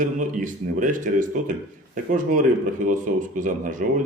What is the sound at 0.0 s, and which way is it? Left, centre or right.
A man's voice, right.